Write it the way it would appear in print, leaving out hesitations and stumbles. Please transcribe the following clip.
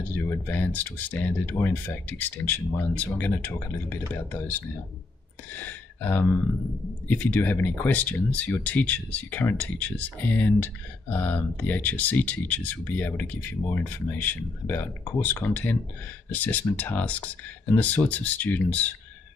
To do advanced or standard, or in fact extension 1. So I'm going to talk a little bit about those now. If you do have any questions, your teachers, your current teachers, and the HSC teachers will be able to give you more information about course content, assessment tasks, and the sorts of students